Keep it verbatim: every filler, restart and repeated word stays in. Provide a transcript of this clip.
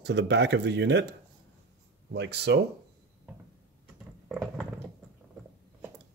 to the back of the unit, like so.